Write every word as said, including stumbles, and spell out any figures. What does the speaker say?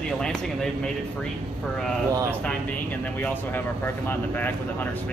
Of Lansing, and they've made it free for uh, Wow. this time being. And then we also have our parking lot in the back with a hundred spaces.